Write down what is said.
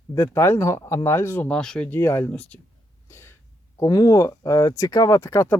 Детального аналізу нашої діяльності. Кому цікава така